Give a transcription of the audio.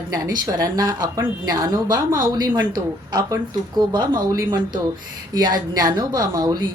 ज्ञानेश्वरांना आपण ज्ञानोबा माऊली म्हणतो, आपण तुकोबा माऊली म्हणतो. या ज्ञानोबा माऊली.